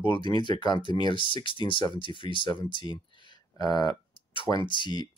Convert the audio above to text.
Dimitrie Cantemir, 1673, 1724.